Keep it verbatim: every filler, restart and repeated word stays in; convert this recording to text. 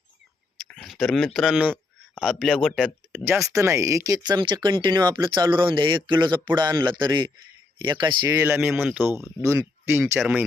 तर मित्रांनो, आपल्या गोट्यात जास्त नाही, एक एक चमचा कंटिन्यू आपलं चालू राहून द्या. एक किलोचा पुडा आणला तरी एका शेळीला मी म्हणतो दोन तीन चार महिने.